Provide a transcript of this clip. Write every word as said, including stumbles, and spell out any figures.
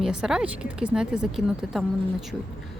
Є сарайчики такі, знаєте, закинути, там вони ночують.